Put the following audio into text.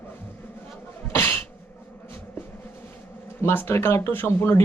Master কালারটাও সম্পূর্ণ।